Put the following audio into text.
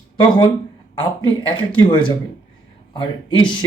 তখন আপনি একাকী হয়ে যাবেন। আর এই।